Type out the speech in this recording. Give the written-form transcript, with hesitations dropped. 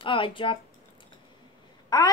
Oh, I dropped.